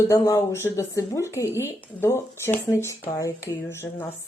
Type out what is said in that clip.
Додала вже до цибульки і до чесничка, який вже в нас.